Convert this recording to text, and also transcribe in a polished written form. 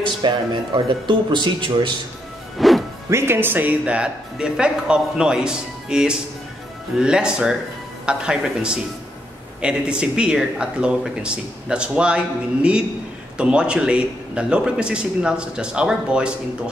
Experiment or the two procedures, we can say that the effect of noise is lesser at high frequency and it is severe at low frequency. That's why we need to modulate the low frequency signals such as our voice into